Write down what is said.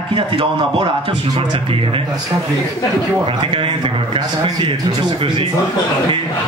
Macchina, ti do una borraccia. Sul marciapiede, praticamente col casco indietro, messo così, e